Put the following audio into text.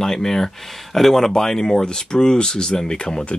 Nightmare. I didn't want to buy any more of the sprues because then they come with the